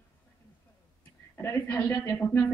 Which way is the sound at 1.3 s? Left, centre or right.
Left.